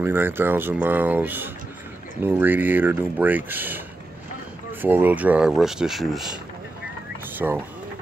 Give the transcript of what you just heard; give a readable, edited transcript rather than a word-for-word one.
79,000 miles, new radiator, new brakes, four-wheel drive, rust issues. So.